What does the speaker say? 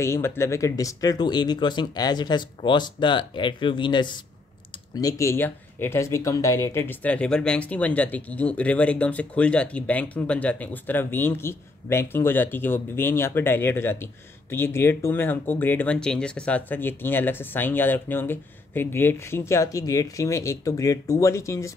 यही मतलब है कि distal to AV crossing as it has crossed the arteriovenous neck area it has become dilated. जिस तरह रिवर बैंक्स नहीं बन जाती कि यूँ रिवर एकदम से खुल जाती है, बैंकिंग बन जाते हैं, उस तरह वेन की बैंकिंग हो जाती है कि वो वेन यहाँ पे डायलेट हो जाती। तो ये ग्रेड 2 में हमको ग्रेड 1 चेंजेस के साथ साथ ये तीन अलग से साइन याद रखने होंगे। फिर ग्रेड 3 क्या आती है? ग्रेड 3 में एक तो ग्रेड 2 वाली चेंजेस।